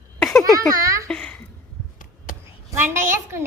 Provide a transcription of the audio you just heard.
వంట చేసుకుంటా.